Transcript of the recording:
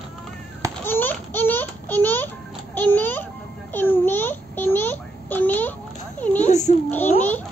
Ini.